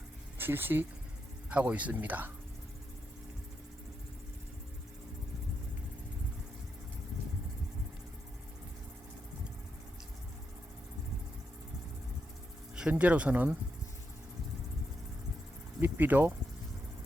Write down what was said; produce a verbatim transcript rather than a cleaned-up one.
실시하고 있습니다. 현재로서는 밑비료.